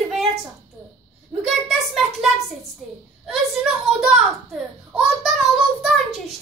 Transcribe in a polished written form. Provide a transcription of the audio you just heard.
Zirvəyə çatdı. Müqəddəs mətləb seçdi. Özünü oda atdı. Oddan alovdan keçdi.